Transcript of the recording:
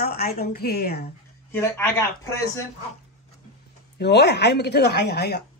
I don't care. He like, "I got present." យយហើយមកគេធ្វើហើយហើយ។